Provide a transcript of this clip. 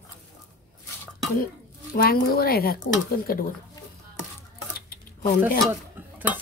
มันวางมือบ่ได้ค่ะ กุ้งขึ้นกระโดด หอมแท้ สดๆ